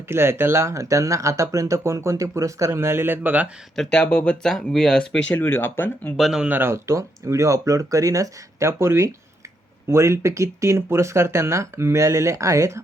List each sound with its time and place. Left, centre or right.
0.1 s speech: right
3.9 s speech: centre
5.3 s speech: left
6.1 s speech: centre
6.5 s speech: right